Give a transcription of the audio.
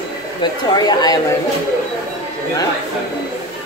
Victoria Island.